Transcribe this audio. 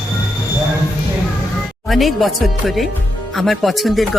অনেক বছর ধরে আমার পছন্দের।